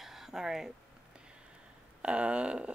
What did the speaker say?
All right.